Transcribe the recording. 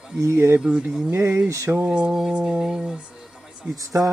Every nation, it's time.